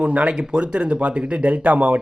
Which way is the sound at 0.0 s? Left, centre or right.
Right.